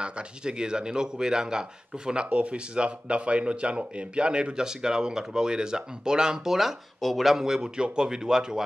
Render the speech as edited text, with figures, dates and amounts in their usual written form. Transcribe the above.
Kati kitegeeza nina okubeera nga tufuna office za The Final Channel empya, naye tujja sigalawo nga tubaweereza mpola mpola. Obulamu we butyo, COVID watyo.